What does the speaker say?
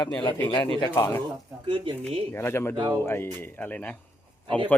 ครับเนี่ยเราถึงแล้วนี่เจ้าของ คืออย่างนี้ เดี๋ยวเราจะมาดูไอ้อะไรนะ อะโวคา